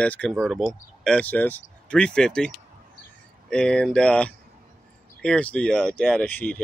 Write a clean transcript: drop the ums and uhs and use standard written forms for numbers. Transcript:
S convertible SS350, and here's the data sheet.